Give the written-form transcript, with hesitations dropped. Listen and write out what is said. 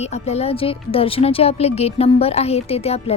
आपल्याला जे दर्शनाचे आपले गेट नंबर आहे ते ते आपल्याला.